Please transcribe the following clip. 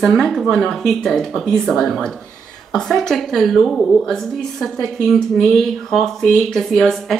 Megvan a hited, a bizalmad. A fekete ló az visszatekint néha, fékezi az